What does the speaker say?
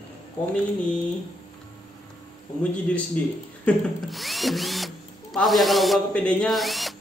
Komeng ini memuji diri sendiri. Maaf ya kalau gua kepedenya.